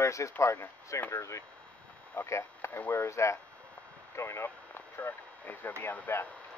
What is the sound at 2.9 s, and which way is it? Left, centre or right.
Speech, left.